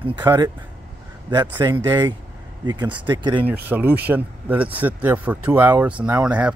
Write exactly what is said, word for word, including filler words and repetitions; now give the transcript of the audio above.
Can cut it that same day. You can stick it in your solution, let it sit there for two hours, an hour and a half.